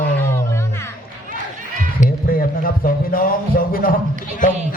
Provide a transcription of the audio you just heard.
เสียเปรียบนะครับสองพี่น้องสองพี่น้องต้อง